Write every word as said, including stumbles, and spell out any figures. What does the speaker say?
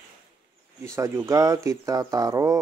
Bisa juga kita taruh.